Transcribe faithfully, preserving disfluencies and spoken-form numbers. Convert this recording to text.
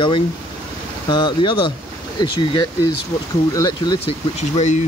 Going. Uh, the other issue you get is what's called electrolytic, which is where you